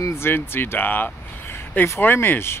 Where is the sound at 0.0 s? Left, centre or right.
Left.